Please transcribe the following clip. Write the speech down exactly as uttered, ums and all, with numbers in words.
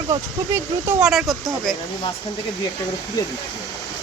গজ, খুবই দ্রুত অর্ডার করতে হবে। আমি মাঝখান থেকে দুই একটা করে খুলে দিচ্ছি।